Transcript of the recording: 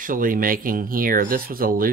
Actually making here, this was a